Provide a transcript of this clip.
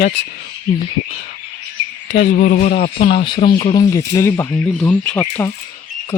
त्याचबरोबर आपण आश्रमकडून घेतलेली भांडी धुवून स्वतः.